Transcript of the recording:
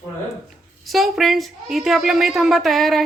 So friends, इथे आपला मेथांबा तयार आहे.